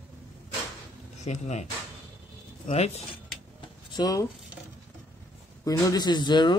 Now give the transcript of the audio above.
29, right? So we know this is 0.